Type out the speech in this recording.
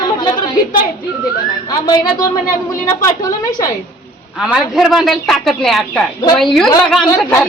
म्हटलं तर भीतायत. महिना 2 महिने आम्ही मुलींना पाठवलं नाही शाळेत. आम्हाला घर बांधायला ताकद नाही आता. येऊन बघा आमचं घर.